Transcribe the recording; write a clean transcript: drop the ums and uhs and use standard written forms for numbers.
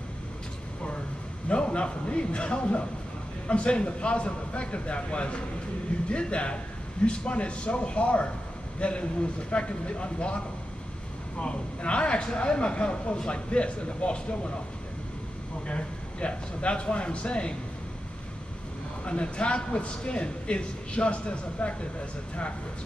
Or No, not for me. No, no. I'm saying the positive effect of that was you did that, you spun it so hard that it was effectively unblockable. Oh. And I had my paddle closed like this, and the ball still went off the deck. Okay. Yeah, so that's why I'm saying an attack with spin is just as effective as attack with